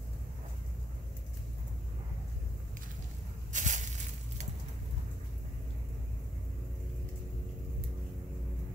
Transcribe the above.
(no speech)